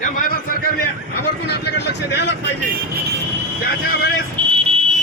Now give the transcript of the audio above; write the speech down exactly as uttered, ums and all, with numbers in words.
या मायबाप सरकारने आवर्जून आपल्याकडे लक्ष द्यायलाच पाहिजे. ज्या ज्या वेळेस.